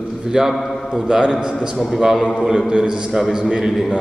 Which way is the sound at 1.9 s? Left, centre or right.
Centre.